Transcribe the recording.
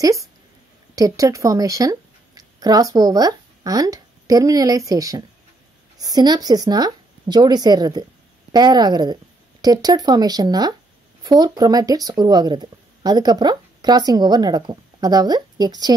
Tetrad formation, cross over and terminalisation. சினாப்சிஸ்னா ஜோடி சேர்றது, பேர் ஆகிறது. டெட்ரட் ஃபார்மேஷன்னா 4 குரோமேட்டிட்ஸ் உருவாகிறது. அதுக்கப்புறம் கிராசிங் ஓவர் நடக்கும், அதாவது எக்ஸ்சேஞ்ச்.